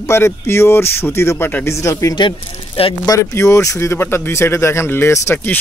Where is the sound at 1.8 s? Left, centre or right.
Left.